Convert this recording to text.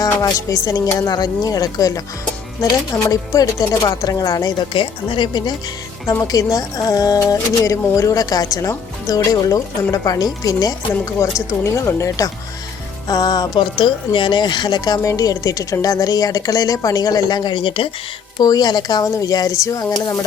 Wash basin ഇങ്ങനെ നിറഞ്ഞ് കിടക്കുമല്ലോ. അന്നേരം നമ്മളിപ്പോൾ എടുത്തതിന്റെ പാത്രങ്ങളാണ് ഇതൊക്കെ. അന്നേരം പിന്നെ നമുക്കിന്ന് ഇനിയൊരു മോരൂടെ കാച്ചണം. ഇതോടെ ഉള്ളൂ നമ്മുടെ പണി. പിന്നെ നമുക്ക് കുറച്ച് തുണികളുണ്ട് കേട്ടോ. പുറത്ത് ഞാൻ അലക്കാൻ വേണ്ടി എടുത്തിട്ടിട്ടുണ്ട്. അന്നേരം ഈ അടുക്കളയിലെ പണികളെല്ലാം കഴിഞ്ഞിട്ട് പോയി അലക്കാമെന്ന് വിചാരിച്ചു. അങ്ങനെ നമ്മുടെ